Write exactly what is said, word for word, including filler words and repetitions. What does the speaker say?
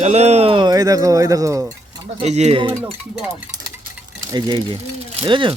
চলো, এই দেখো, এই দেখো, এই যে এই যে এই যে দেখেছো?